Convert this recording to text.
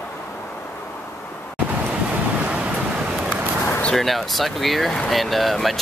So we're now at Cycle Gear, and my